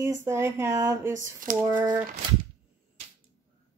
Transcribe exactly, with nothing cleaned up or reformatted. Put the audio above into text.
These that I have is for